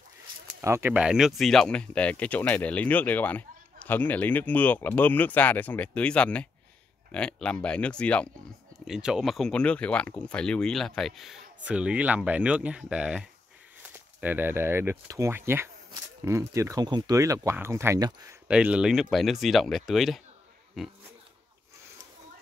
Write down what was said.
Đó, cái bể nước di động đây, để cái chỗ này để lấy nước đây các bạn này. Hứng để lấy nước mưa hoặc là bơm nước ra để xong để tưới dần đấy. Đấy, làm bể nước di động. Đến chỗ mà không có nước thì các bạn cũng phải lưu ý là phải xử lý làm bể nước nhé, để được thu hoạch nhé. Ừ, chứ không tưới là quả không thành đâu. Đây là lấy nước bể nước di động để tưới đấy. Ừ.